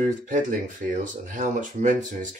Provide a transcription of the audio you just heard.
Smooth pedaling feels and how much momentum is